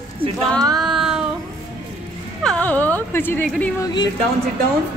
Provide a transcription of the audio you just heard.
वाह, आओ खुशी देखो नहीं होगी। Sit down, sit down.